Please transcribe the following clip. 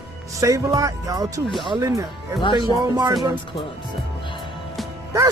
Save a Lot, y'all too. Y'all in there. Everything Walmart. Sam's Club, so.